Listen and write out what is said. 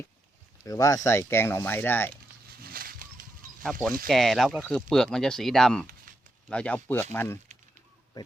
หรือว่าใส่แกงหน่อไม้ได้ ถ้าผลแก่แล้วก็คือเปลือกมันจะสีดำ เราจะเอาเปลือกมัน ไป